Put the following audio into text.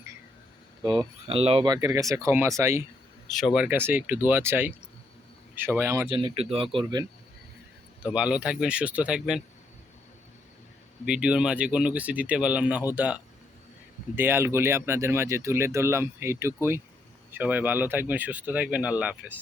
তো আল্লাহ পাকের কাছে ক্ষমা চাই, সবার কাছে একটু দোয়া চাই, সবাই আমার জন্য একটু দোয়া করবেন। তো ভালো থাকবেন, সুস্থ থাকবেন। ভিডিওর মাঝে কোনো কিছু দিতে পারলাম না, হুদা দেয়ালগুলি আপনাদের মাঝে তুলে ধরলাম, এইটুকুই। সবাই ভালো থাকবেন, সুস্থ থাকবেন। আল্লাহ হাফেজ।